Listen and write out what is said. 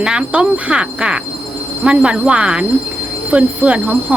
น้ำต้มผักอะ่ะ มันหวานหวานเฟื่อนเฟื่อนหอม